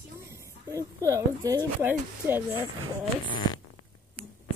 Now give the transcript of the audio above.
Ik kwam bij.